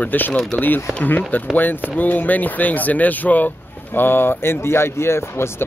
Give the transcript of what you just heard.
Traditional Galil that went through many things in Israel. In the IDF was the